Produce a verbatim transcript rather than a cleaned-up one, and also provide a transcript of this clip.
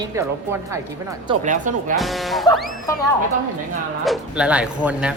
เดี๋ยวรบกวนถ่ายคลิปไปหน่อย จบแล้วสนุกแล้ว ไม่ต้องเห็นในงานละ หลาย ๆ คนนะ